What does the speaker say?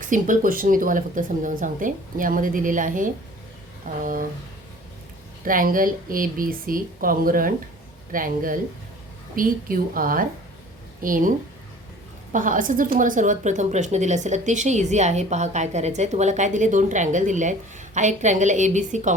Simple question मी तुम्हाला फक्त समजावून सांगते. यामध्ये दिलेलं आहे triangle ABC congruent triangle PQR in. पहा, असं जर तुम्हाला सर्वात प्रथम प्रश्न दिला असेल, अतिशय इझी आहे. पहा काय करायचं आहे तुम्हाला. काय दिले? दोन ट्रँगल दिले आहेत. हा एक ट्रँगल ABC.